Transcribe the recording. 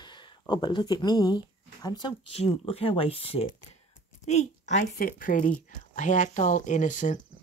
Oh, but look at me. I'm so cute. Look how I sit. See, I sit pretty. I act all innocent.